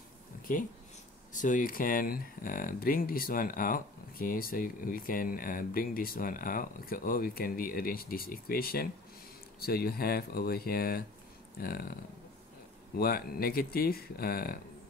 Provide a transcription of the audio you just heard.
Okay, so you can bring this one out. Okay, so we can bring this one out. Okay, or we can rearrange this equation. So you have over here what negative.